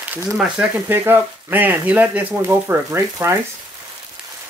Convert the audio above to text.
This is my second pickup. Man, he let this one go for a great price.